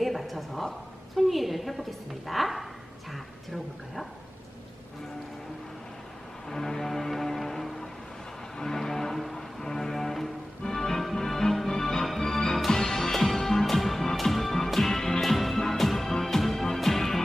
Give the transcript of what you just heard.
맞춰서 손일을 해보겠습니다. 자, 들어볼까요?